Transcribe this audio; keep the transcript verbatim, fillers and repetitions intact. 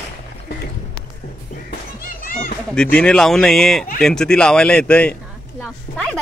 दीदीने लावू नये, त्यांचं ती लावायला येतंय. लाव.